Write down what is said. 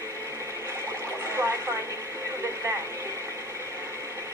Try finding two that match.